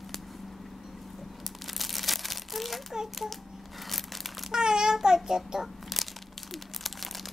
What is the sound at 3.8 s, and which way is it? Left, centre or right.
Crumpling, centre.